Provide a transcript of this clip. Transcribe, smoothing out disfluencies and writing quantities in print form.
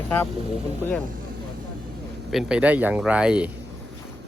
ครับโอ้โหเพื่อนๆเป็นไปได้อย่างไร